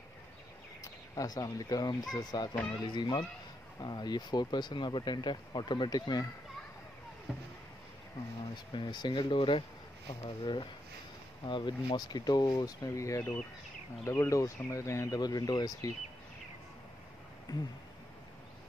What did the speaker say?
अस्सलाम वालेकुम, this is Saad from Easy Mall. ये 4 पर्सन वहाँ पर टेंट है, ऑटोमेटिक में है। इसमें सिंगल डोर है और विद मॉस्किटो इसमें भी है door, double door समझ रहे हैं, डबल विंडो है इसकी।